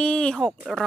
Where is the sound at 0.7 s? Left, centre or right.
Centre.